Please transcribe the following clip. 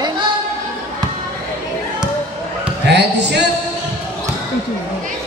And to shoot.